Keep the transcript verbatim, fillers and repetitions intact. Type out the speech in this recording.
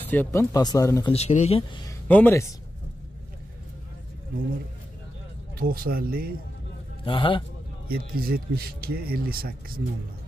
Tutyapman, pastlarini qilish kerak ekan. Nomeringiz? Nomer to'qsonlik Aha. yetti yuz yetmish ikki ellik sakkiz nol nol.